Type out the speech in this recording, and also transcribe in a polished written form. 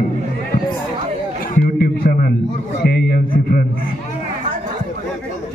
YouTube channel AFC friends.